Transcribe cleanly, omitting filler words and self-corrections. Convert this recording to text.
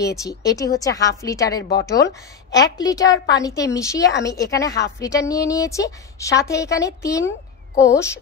দিয়েছি। এটি হচ্ছে হাফ লিটারের বটল। 1 লিটার পানিতে মিশিয়ে আমি এখানে হাফ লিটার নিয়ে নিয়েছি। সাথে এখানে 3 কোষ।